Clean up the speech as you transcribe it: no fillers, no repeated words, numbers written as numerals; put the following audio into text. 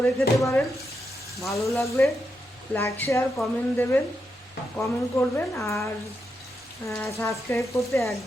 করে খেতে পারেন। ভালো লাগলে like, share, comment দেবেন, কমেন্ট করবেন আর সাবস্ক্রাইব করতে।